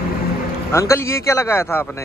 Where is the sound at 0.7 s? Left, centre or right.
Centre.